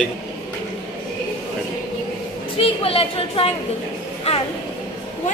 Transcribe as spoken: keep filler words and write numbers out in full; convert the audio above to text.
Three equilateral triangle and one.